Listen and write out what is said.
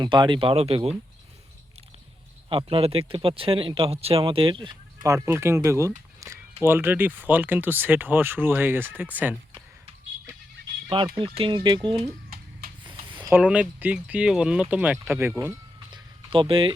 বাড়ি 12 বেগুন। আপনারা দেখতে পাচ্ছেন এটা হচ্ছে আমাদের পার্পল কিং বেগুন। অলরেডি ফল কিন্তু সেট হওয়া শুরু হয়ে গেছে, দেখছেন। পার্পল কিং বেগুন ফলনের দিক দিয়ে অন্যতম একটা বেগুন। তবে